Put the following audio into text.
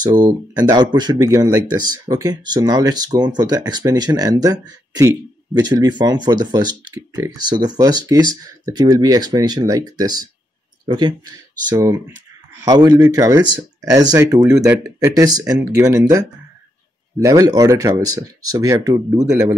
So, and the output should be given like this. Okay, so now let's go on for the explanation and the tree which will be formed for the first case. So the first case, the tree will be explanation like this. Okay, so how will we traverse? As I told you that it is given in the level order traversal. So we have to do the level